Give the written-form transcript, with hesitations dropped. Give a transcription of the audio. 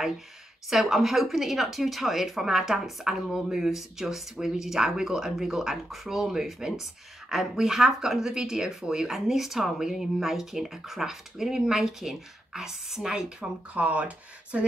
So I'm hoping that you're not too tired from our dance animal moves, just where we did our wiggle and wriggle and crawl movements. We have got another video for you, and this time we're going to be making a craft. We're going to be making a snake from card. So